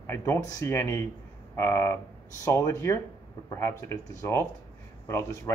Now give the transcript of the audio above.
I don't see any solid here, but perhaps it is dissolved. But I'll just write.